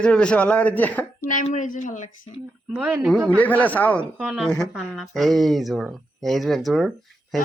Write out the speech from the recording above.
এইযোৰ বেছি ভাল লাগে তেতিয়া। নাই, মোৰ এইযোৰ ভাল লাগছে। মই উলিয়াই পেলাই চাওঁ। ভাল নাপাওঁ। এইযোৰ একযোৰ।